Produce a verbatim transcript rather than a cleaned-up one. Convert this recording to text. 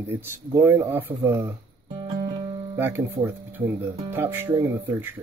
It's going off of a back and forth between the top string and the third string.